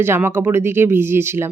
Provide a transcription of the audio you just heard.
জামা কাপড় এদিকে ভিজিয়েছিলাম।